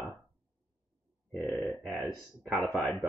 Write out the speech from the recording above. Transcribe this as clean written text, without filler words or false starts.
as codified